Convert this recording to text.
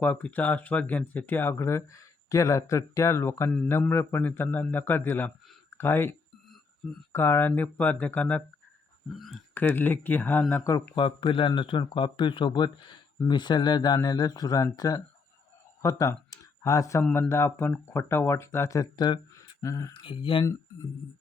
कॉफीचा आस्वाद घेण्यासाठी आग्रह केला तर त्या लोकांनी नम्रपणे त्यांना नकार दिला. काही काळाने प्राध्यापकांना कळले की हा नकार कॉफीला नसून कॉफीसोबत मिसळल्या जाणाऱ्या सुरांचा होता. हा संबंध आपणास खोटा वाटत असेल तर एन.